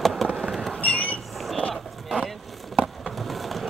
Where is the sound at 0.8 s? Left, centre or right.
Left.